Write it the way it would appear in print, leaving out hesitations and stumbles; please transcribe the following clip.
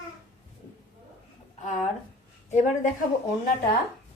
আর এবারে দেখাবো ওড়নাটা।